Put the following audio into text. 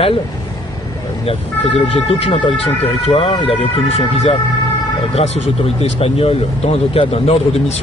Il ne faisait l'objet d'aucune interdiction de territoire. Il avait obtenu son visa grâce aux autorités espagnoles dans le cadre d'un ordre de mission.